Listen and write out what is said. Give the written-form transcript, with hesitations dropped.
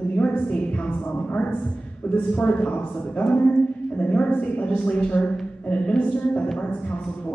The New York State Council on the Arts, with the support of the Office of the Governor and the New York State Legislature, and administered by the Arts Council for